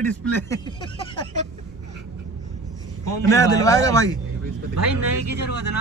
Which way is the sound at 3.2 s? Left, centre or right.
Centre.